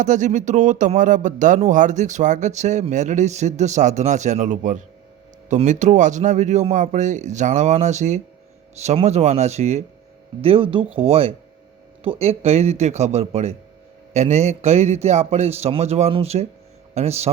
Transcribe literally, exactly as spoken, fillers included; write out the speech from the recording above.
માતાજી મિત્રો, તમારા બધાનું હાર્દિક સ્વાગત છે મેલડી સિદ્ધ સાધના ચેનલ ઉપર. તો મિત્રો, આજના વિડીયોમાં આપણે જાણવાના છીએ, સમજવાના છીએ, દેવ દુઃખ હોય તો એ કઈ રીતે ખબર પડે, એને કઈ રીતે આપણે સમજવાનું છે અને.